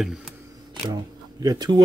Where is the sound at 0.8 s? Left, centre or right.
Centre.